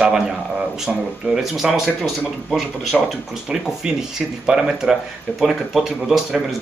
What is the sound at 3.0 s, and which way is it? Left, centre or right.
Speech, centre.